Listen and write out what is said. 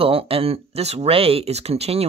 And this ray is continuing.